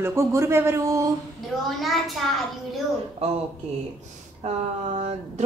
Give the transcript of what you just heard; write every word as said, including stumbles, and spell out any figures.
గురువెవరు? ద్రోణాచార్యులు. Okay. ఆ,